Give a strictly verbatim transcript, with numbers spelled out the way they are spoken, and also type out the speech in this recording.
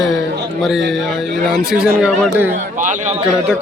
మరి ఇది అన్ సీజన్ కాబట్టి ఇక్కడైతే.